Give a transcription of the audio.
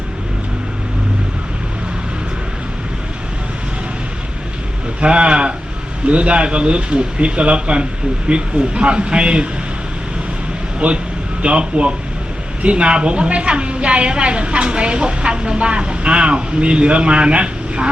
แต่ถ้ารื้อได้ก็รื้อปลูกพริกก็แล้วกันปลูกพริกปลูกผักให้ โอ๊ยจอมปลวก ที่นาผม ก็ไปทำใยอะไรแบบทำไป6,000กว่าบาทอะ อ้าวมีเหลือมานะ